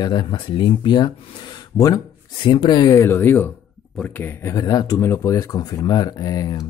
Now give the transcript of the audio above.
Es más limpia. Bueno, siempre lo digo, porque es verdad, tú me lo puedes confirmar.